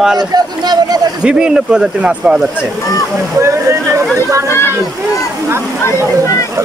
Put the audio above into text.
বিভিন্ন প্রজাতির মাছ পাওয়া যাচ্ছে।